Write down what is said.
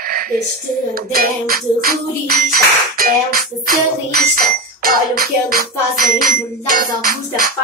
Este André é um terrorista, é um especialista. Olha o que ele faz em embrulhar os ovos da.